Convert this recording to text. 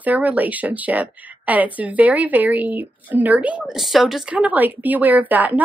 Their relationship, and it's very, very nerdy, so just kind of like be aware of that.